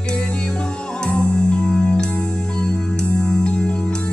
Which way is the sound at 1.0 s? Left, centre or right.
Left.